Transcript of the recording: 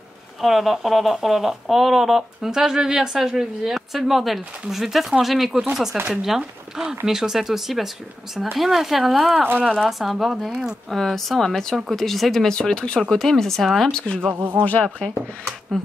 Oh là là, oh là là, oh là là, oh là là. Donc ça je le vire, ça je le vire. C'est le bordel. Bon, je vais peut-être ranger mes cotons, ça serait peut-être bien. Oh, mes chaussettes aussi parce que ça n'a rien à faire là. Oh là là, c'est un bordel. Ça on va mettre sur le côté. J'essaye de mettre sur les trucs sur le côté, mais ça sert à rien parce que je vais devoir ranger après. Donc